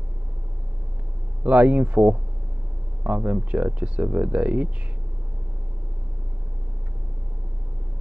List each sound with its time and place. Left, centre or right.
1.4 s speech: right